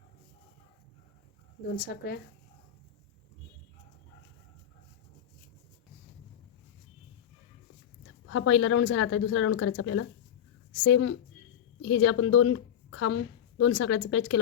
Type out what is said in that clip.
दोन साखळ्या. हा पहिला राऊंड झाला, आता दुसरा राऊंड करायचा आपल्याला. सेम हे जे आपण दोन खांब दोन साखळ्याचं पॅच केलं.